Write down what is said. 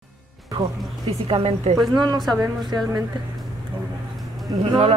Físicamente. Pues no, no sabemos realmente. No lo